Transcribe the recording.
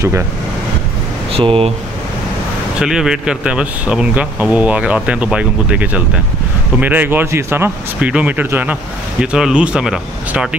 चुका है। सो चलिए वेट करते हैं बस अब उनका, अब वो आते हैं तो बाइक उनको दे के चलते हैं। तो मेरा एक और चीज़ था ना, स्पीडोमीटर जो है ना ये थोड़ा लूज़ था मेरा स्टार्टिंग।